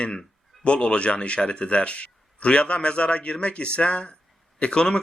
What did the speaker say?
bol olacağını işaret eder. Rüyada mezara girmek ise ekonomik